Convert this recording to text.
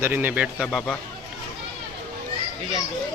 ધરીને બેઠતા બાપા.